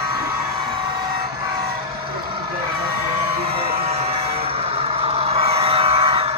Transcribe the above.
(no speech)